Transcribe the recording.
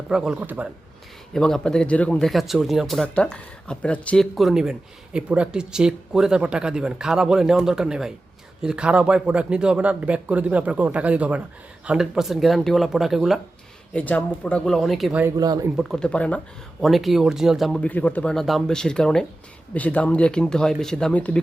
আপনারা কল করতে পারেন। এবং আপনাদেরকে যেরকম দেখাচ্ছে অরিজিনাল প্রোডাক্টটা, আপনারা চেক করে নেবেন। এই প্রোডাক্টটি চেক করে তারপর টাকা দিবেন। খারাপ হলে নেওয়ার দরকার নেই ভাই। যদি খারাপ হয় প্রোডাক্ট নিতে হবে না, ব্যাক করে দিবেন, আপনার কোনো টাকা দিতে হবে না। 100% গ্যারান্টিওয়ালা প্রোডাক্ট এগুলা। এই জাম্বো প্রোডাক্টগুলো অনেকেই ভাই এগুলো ইম্পোর্ট করতে পারে না, অনেকেই অরিজিনাল জাম্বো বিক্রি করতে পারে না দাম বেশির কারণে। বেশি দাম দিয়ে কিনতে হয়, বেশি দামই তো।